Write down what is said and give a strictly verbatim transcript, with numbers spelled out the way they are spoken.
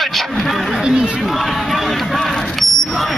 In new school.